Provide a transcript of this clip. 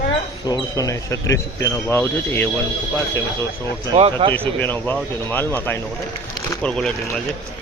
1636 રૂપિયાનો ભાવ છે. A1 કપાસ છે મિત્રો, 1636 રૂપિયાનો ભાવ છે. માલમાં કાંઈ ન ઘટે, સુપર ક્વોલિટી માલ છે.